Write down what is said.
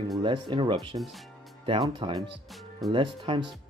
Less interruptions, downtimes, and less time.